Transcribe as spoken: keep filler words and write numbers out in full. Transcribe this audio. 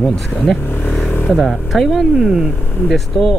思うんですけどね。ただ台湾ですと。